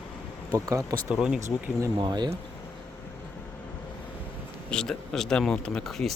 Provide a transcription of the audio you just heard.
Поки посторонніх звуків немає. Ждемо там, як хвіст.